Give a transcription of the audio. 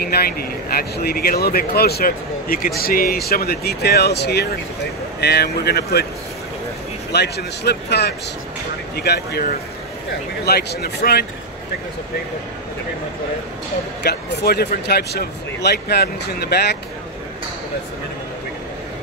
90. Actually, if you get a little bit closer, you could see some of the details here. And we're going to put lights in the slip tops. You got your lights in the front. Got four different types of light patterns in the back.